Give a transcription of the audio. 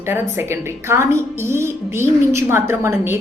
అది సెకండరీ. కానీ దీని నుంచి మాత్రం మనం.